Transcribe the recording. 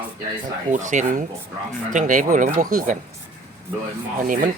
ขูดเส้นจั่งใดบ่ล่ะ มันบ่คือกัน อันนี้มัน